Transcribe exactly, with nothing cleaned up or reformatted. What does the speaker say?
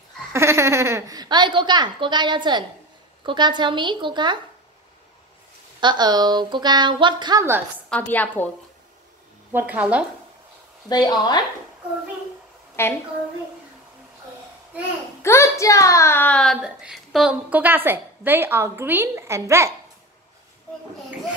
Ơi, Coca, Coca, your turn. Coca, tell me, Coca. Uh-oh, Coca, what colors are the apple? What color? They are? Green. And? Green. Red. Good job! So, Coca say, they are green and red. Green and red.